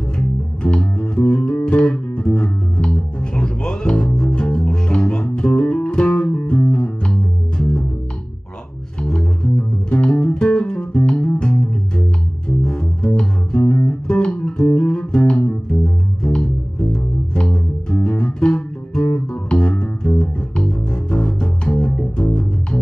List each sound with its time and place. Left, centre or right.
0.6 s music: centre
9.0 s music: centre